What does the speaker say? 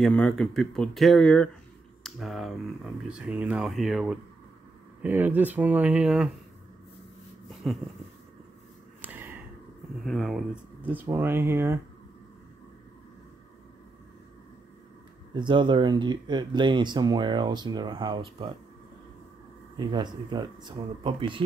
American Pitbull Terrier. I'm just hanging out here with this one right here. I'm hanging out with this one right here. There's other laying somewhere else in their house, but he got some of the puppies here.